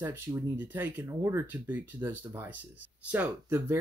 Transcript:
Steps you would need to take in order to boot to those devices. So the